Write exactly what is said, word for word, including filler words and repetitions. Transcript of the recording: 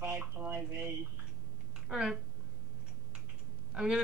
Back to my base. Alright. I'm gonna